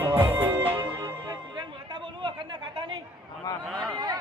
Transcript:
ચુડેલ માતા બોલું, વખતના ખાતા નહીં.